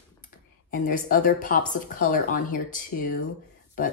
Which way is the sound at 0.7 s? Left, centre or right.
Left.